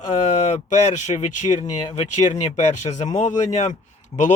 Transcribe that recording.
Перше вечірнє перше замовлення було.